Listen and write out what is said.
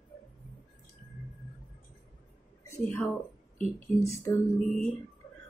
See how it instantly.